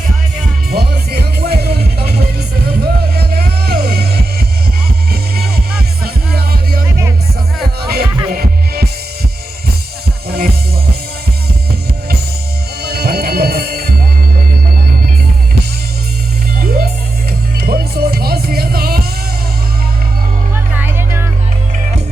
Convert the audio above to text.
ขอเสียงวัยรุ่นตำบลเสอเพิ่มได้แล้ว สัญญาเดือน6สัญญาเดือน6ว่าไงครับผู้ว่า ปันกันบ่ครับ คนโสดขอเสียงหน่อย คนหลายเด้อเนาะ